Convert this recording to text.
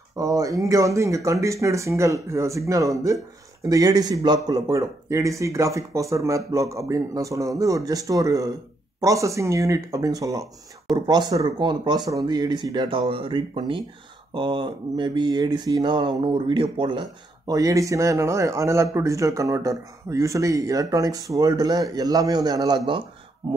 இங்கே வந்து இங்கே கண்டிஷனடு சிக்னல் வந்து இந்த ஏடிசி பிளாக்குள்ளே போயிடும். ADC graphic processor math block அப்படின்னு நான் சொன்னது வந்து ஒரு ஜஸ்ட் ஒரு ப்ராசஸிங் யூனிட் அப்படின்னு சொல்லலாம். ஒரு ப்ராசஸர் இருக்கும், அந்த ப்ராசஸர் வந்து ஏடிசி டேட்டாவை ரீட் பண்ணி, மேபி ஏடிசினா நான் இன்னும் ஒரு வீடியோ போடல. ஏடிசினா என்னென்னா analog to digital converter. Usually electronics வேர்ல்டில் எல்லாமே வந்து அனலாக் தான்.